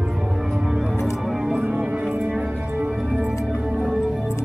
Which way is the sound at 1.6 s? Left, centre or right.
Right.